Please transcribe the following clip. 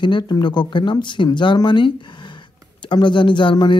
চীনের নিম্নকক্ষের নাম সিম। জার্মানি, আমরা জানি জার্মানির